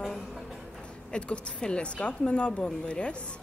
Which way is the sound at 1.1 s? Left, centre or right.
Left.